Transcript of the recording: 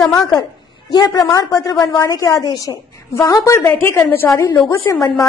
जमा कर यह प्रमाण पत्र बनवाने के आदेश हैं। वहां पर बैठे कर्मचारी लोगों से मनमाना।